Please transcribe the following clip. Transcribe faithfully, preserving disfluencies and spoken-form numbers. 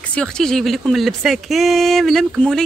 كسيو أختي جايب لكم اللبسه كاملة مكموله.